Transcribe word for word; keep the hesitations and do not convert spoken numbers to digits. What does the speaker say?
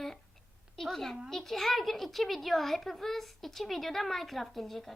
İki, O zaman. iki, her gün iki video Happy Wheels, iki videoda Minecraft gelecek.